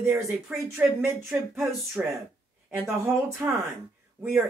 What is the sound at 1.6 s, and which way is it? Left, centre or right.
Speech, centre.